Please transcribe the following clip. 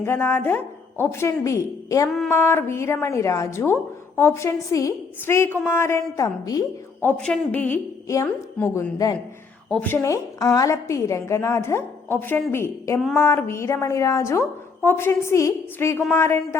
Ranganath, option B M R. Veeramani Raju, option C Sreekumaran Thampi, option D M Mukundan. Option A Alleppey Ranganath, option B M R. Veeramani Raju, option C Sreekumaran.